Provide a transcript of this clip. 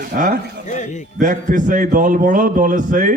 হ্যাঁ, ব্যক্তির সেই দল বড়, দলের সেই।